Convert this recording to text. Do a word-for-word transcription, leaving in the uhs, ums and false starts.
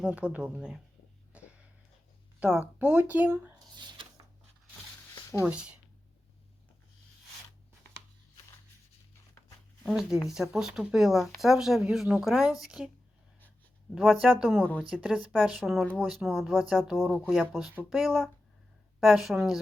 Тому подобне. Так, потім ось. Ось дивіться, поступила. Це вже в Южноукраїнській в двадцятому році. тридцять першого нуль восьмого двадцятого року я поступила. Першого мені.